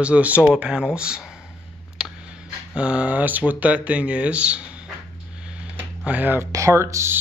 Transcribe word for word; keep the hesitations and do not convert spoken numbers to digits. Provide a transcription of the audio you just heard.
Those are those solar panels. Uh, that's what that thing is. I have parts.